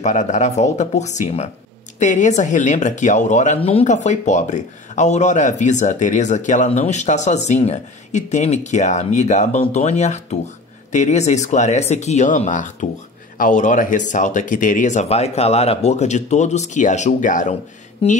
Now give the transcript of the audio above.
Para dar a volta por cima. Teresa relembra que Aurora nunca foi pobre. Aurora avisa a Teresa que ela não está sozinha e teme que a amiga abandone Arthur. Teresa esclarece que ama Arthur. Aurora ressalta que Teresa vai calar a boca de todos que a julgaram.